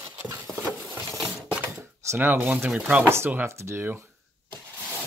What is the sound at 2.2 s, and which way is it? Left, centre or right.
Speech, right.